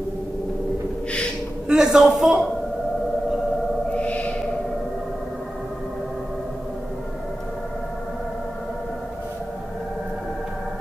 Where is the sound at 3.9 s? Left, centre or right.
Centre.